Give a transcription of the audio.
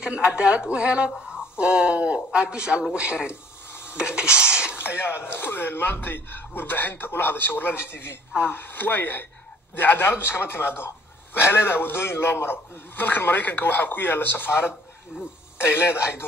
Kan cadaalad u helo oo aabiis aan lagu xirin dartiis. Ayaad maantay warbaahinta ula hadashay Warlalis TV. Waayahay, dee cadaaladdu iskama timaado, waxay leedahay waddooyin loo maro. Dalkan Maraykanka waxaa ku yaala safaarad ay leedahay.